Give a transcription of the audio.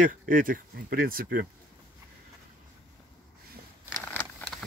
Этих, в принципе.